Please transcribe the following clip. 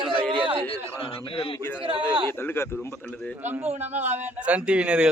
ஏறியாச்சு. ஆனால் மேலே நிற்கிறது அப்படியே தள்ளு காற்று ரொம்ப தள்ளுது. சன் டிவி நேயர்கள்.